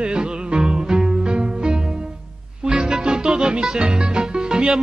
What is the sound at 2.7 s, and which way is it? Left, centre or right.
Music, right.